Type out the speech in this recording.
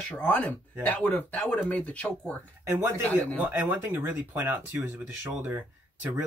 On him. Yeah. That would have made the choke work. And one thing to really point out too is with the shoulder to really.